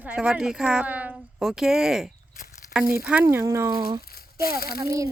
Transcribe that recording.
สวัสดีครับ โอเค อันนี้พันธุ์หยังนอ แก้วขมิ้น